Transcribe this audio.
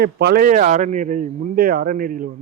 பழைய அறநெறி, முந்தைய அறநெறியில்.